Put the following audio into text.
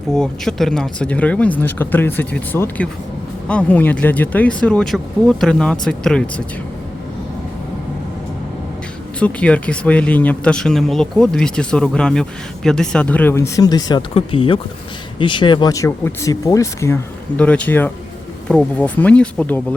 По 14 гривень, знижка 30%. А гуня для дітей сирочок по 13,30. Цукерки "Своя лінія", пташине молоко 240 грамів, 50 гривень 70 копійок. І ще я бачив оці польські. До речі, я пробував, мені сподобалось.